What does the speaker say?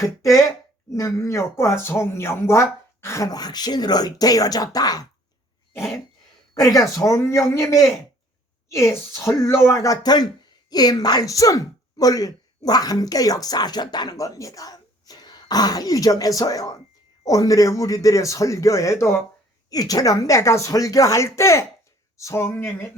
그때 능력과 성령과 큰 확신으로 되어졌다. 예? 그러니까 성령님이 이 선로와 같은 이 말씀과 함께 역사하셨다는 겁니다. 아, 이 점에서요. 오늘의 우리들의 설교에도 이처럼 내가 설교할 때 성령의